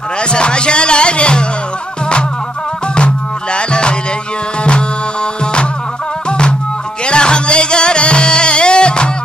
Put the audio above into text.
رأس مشى ላለ ኢለዮ ገና ከምዘይገረ።